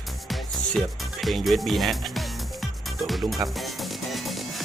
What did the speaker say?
เสียบเพลง USB นะฮะ เปิด volume ครับ